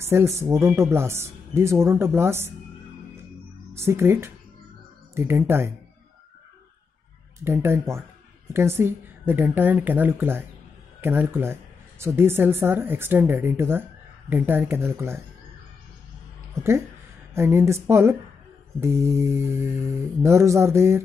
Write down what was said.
Cells, odontoblasts. These odontoblasts secrete the dentine part. You can see the dentine canaliculi. So these cells are extended into the dentine canaliculi. Okay, and in this pulp, the nerves are there.